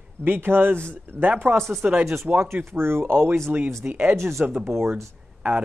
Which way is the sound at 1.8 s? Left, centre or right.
Right.